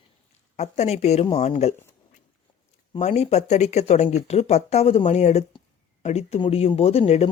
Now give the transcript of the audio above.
அத்தனை பேரும் ஆண்கள். மணி 10 அடிக்கத் தொடங்கிற்று. 10வது மணி அடித்து முடியும் போது.